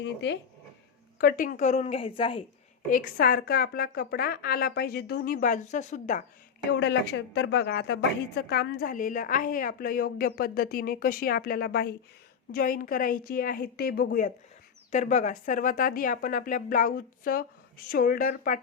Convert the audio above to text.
ते कटिंग करून घ्यायचं आहे. एक सारखा आपला कपडा आला पाहिजे दोन्ही बाजूचा सुद्धा, एवढं लक्षात. तर बघा आता बाहीचं काम झालेलं आहे आपलं योग्य पद्धतीने. कशी आपल्याला बाही जॉईन करायची आहे ते बघूयात. तर बघा सर्वात आधी आपण आपल्या ब्लाऊजचं शोल्डर.